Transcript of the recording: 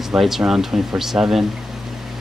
Lights are on 24/7.